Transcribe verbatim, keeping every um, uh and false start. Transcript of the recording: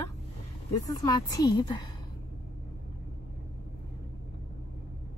This is my teeth.